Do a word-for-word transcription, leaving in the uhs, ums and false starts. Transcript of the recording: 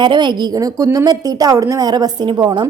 നേരെ വൈകിക്കണ്. കുന്നുമ്മ എത്തിയിട്ട് അവിടുന്ന് വേറെ ബസ്സിന് പോകണം.